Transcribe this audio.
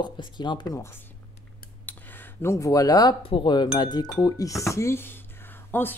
Parce qu'il est un peu noirci. Donc voilà pour ma déco ici. Ensuite,